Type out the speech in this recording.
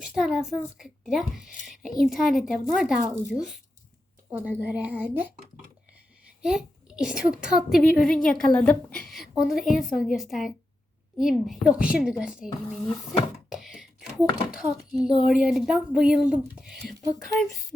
3 tane alsanız 40 lira. Yani internette bunlar daha ucuz. Ona göre yani. Ve çok tatlı bir ürün yakaladım. Onu da en son göstereyim mi? Yok, şimdi göstereyim en iyisi. Çok tatlılar yani, ben bayıldım. Bakar mısın?